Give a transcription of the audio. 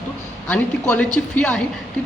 आणि ती कॉलेजची फी आहे ती.